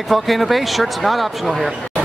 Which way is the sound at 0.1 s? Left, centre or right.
Centre.